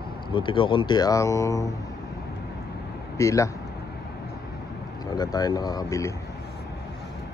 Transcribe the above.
Buti ko kunti ang pila. Agad tayo nakakabili.